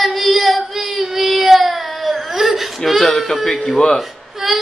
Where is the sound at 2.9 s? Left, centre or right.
Centre.